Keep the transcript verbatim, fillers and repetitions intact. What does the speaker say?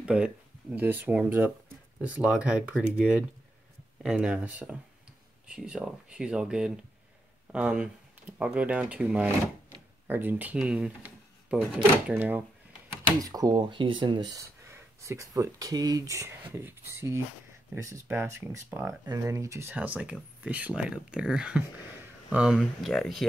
But this warms up this log hide pretty good, and uh, so she's all she's all good. Um, I'll go down to my Argentine boa constrictor now. He's cool. He's in this six foot cage. As you can see, there's his basking spot, and then he just has like a fish light up there. um, yeah, he